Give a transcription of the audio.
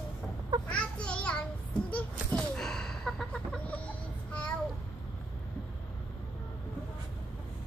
Daddy, I'm slipping. Please help.